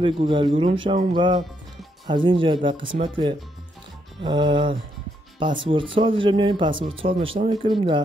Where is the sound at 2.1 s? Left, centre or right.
Right.